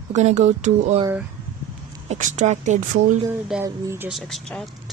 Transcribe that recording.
We're gonna go to our extracted folder that we just extract.